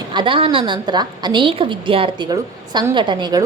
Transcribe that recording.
ಅದಾದ ನಂತರ ಅನೇಕ ವಿದ್ಯಾರ್ಥಿಗಳು, ಸಂಘಟನೆಗಳು.